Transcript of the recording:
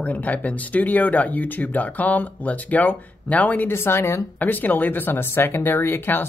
We're gonna type in studio.youtube.com. Let's go. Now we need to sign in. I'm just gonna leave this on a secondary account.